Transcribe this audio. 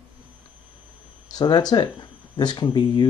So that's it. This can be used.